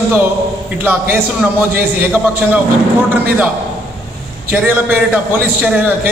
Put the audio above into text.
ఇట్లా కేసులు నమోదు చేసి ఏకపక్షంగా ఒక రిపోర్టర్ మీద చర్యల పేరిట పోలీస్ చర్య.